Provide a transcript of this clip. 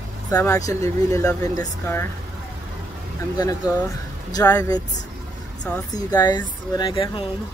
So I'm actually really loving this car. I'm gonna go drive it. So I'll see you guys when I get home.